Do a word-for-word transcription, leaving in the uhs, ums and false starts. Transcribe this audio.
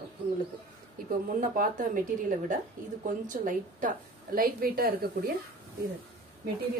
உங்களுக்கு. இப்போ முன்ன பார்த்த மெட்டீரியலை விட இது கொஞ்சம் லைட்டாக லைட் வெயிட்டாக இருக்கக்கூடிய இது மெட்டீரியல்.